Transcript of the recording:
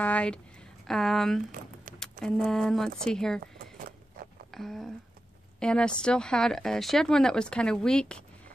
And then let's see here. Anna still had, she had one that was kind of weak.